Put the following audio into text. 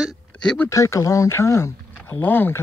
It would take a long time, a long time.